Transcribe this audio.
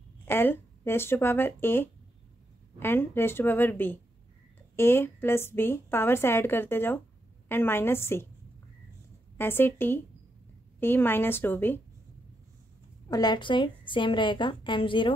L raise to power a and raise to power b, a plus b power से add करते जाओ and minus सी। ऐसे T, T minus 2b और left side same रहेगा m0।